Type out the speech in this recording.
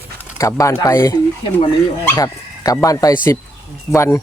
กลับบ้านไป สีเข้มกว่านี้ ครับ กลับบ้านไป10 วัน